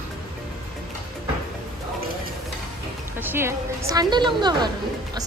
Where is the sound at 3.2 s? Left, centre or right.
Centre.